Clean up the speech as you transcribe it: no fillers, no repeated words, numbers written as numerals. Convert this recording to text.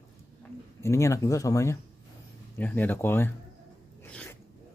Ininya enak juga somainya. Ya, ini ada kolnya.